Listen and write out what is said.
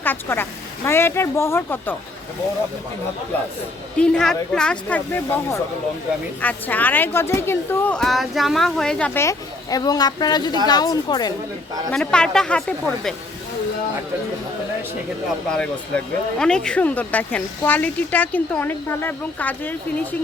কাজ করা। ভাইয়া, এটার বহর কত? বড় আপনি 3 হাত প্লাস। 3 হাত প্লাস থাকবে বহর। লং কামিজ। আচ্ছা, 2.5 গজে কিন্তু জামা হয়ে যাবে এবং আপনারা যদি গাউন করেন, মানে পাড়টা হাতে পড়বে। একটা যদি হাতে নেয়, সেক্ষেত্রে আপনার 2.5 গজ লাগবে। অনেক সুন্দর দেখেন, কোয়ালিটিটা কিন্তু অনেক ভালো এবং কাজের ফিনিশিং।